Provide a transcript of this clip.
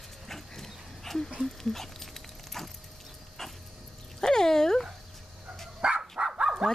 Hello.